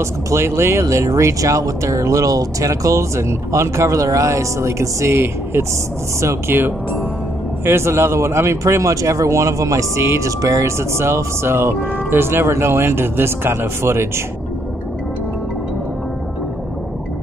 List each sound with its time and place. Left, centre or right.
0.0 s speech: right